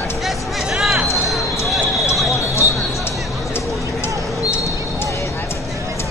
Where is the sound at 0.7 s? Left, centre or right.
Centre.